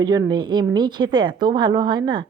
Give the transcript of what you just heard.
প্রয়োজন নেই, এমনিই খেতে এত ভালো হয় না।